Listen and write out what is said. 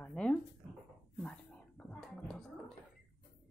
Vale. Madre mía, cómo tengo todo, por Dios.